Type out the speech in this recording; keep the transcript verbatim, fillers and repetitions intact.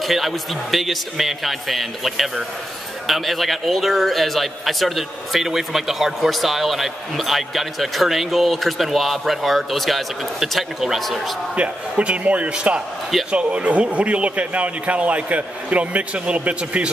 Kid, I was the biggest Mankind fan, like ever. Um, as I got older, as I, I started to fade away from like the hardcore style, and I, I got into Kurt Angle, Chris Benoit, Bret Hart, those guys, like the, the technical wrestlers. Yeah, which is more your style. Yeah. So who, who do you look at now and you kind of like, uh, you know, mixing little bits and pieces?